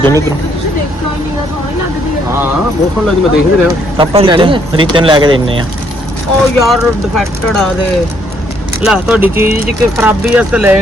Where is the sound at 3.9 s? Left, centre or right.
Centre.